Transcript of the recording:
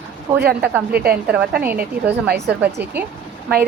పూజ అంతా కంప్లీట్ అయిన తర్వాత నేనైతే ఈరోజు మైసూర్ బజ్జీకి మైదా.